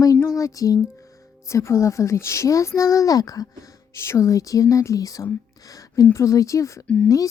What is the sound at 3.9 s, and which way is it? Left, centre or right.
Speech, left.